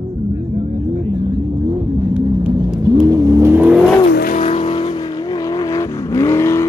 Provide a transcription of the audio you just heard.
(no speech)